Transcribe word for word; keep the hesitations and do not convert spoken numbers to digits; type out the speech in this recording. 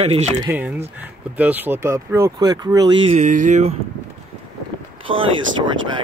To use your hands, but those flip up real quick, real easy to do. Plenty of storage back.